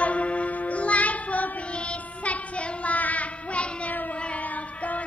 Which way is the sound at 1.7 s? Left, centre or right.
Left.